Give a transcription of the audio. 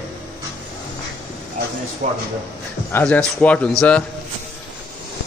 आज यहाँ स्क्वाट हुन्छ। आज यहाँ स्क्वाट हुन्छ।